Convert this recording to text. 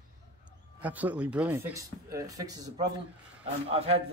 Absolutely brilliant. Fixes the problem. I've had